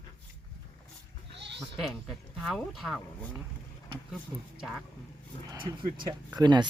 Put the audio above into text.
มาแต่งกับเท้าเถ่าเบิ่งคือผู้จัก ที่พูดจะ คือน่ะ